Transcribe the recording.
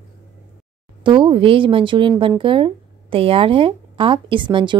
तो veg Manchurian बनकर तैयार है। आप इस मंचूरियन।